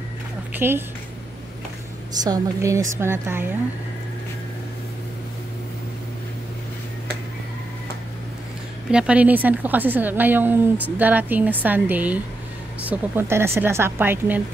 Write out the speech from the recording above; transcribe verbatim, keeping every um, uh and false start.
Okay. So, maglinis muna tayo. Pinapalinisan ko kasi ngayong darating na Sunday. So, pupunta na sila sa apartment.